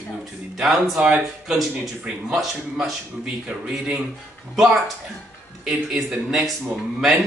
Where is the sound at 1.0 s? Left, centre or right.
Centre.